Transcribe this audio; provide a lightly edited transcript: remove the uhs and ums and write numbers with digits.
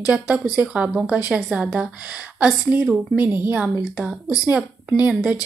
जब तक उसे ख्वाबों का शहज़ादा असली रूप में नहीं आ मिलता। उसने अपने अंदर।